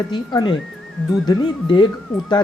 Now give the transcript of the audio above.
હતી અને દૂધની દેગ ઉતારી.